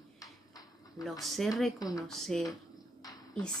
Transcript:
Lo sé reconocer y